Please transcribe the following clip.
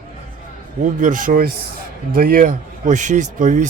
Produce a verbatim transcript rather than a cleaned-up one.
Uber щось дає по шість, по вісім.